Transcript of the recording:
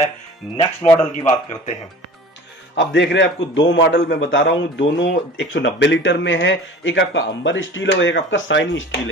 Next model की बात करते हैं। आप देख रहे हैं, आपको दो मॉडल मैं बता रहा हूं, दोनों 190 लीटर में है। एक आपका अंबर स्टील और एक आपका साइनी स्टील।